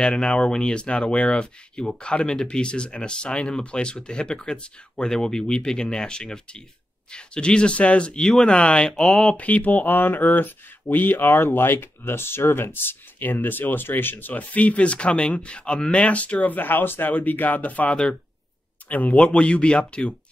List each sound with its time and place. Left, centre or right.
0.0 s speech: centre
9.4 s speech: left